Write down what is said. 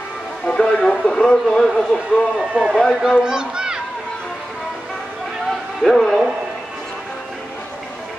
We kijken op de grote heuvels of er nog een paar bij komen. Jawel.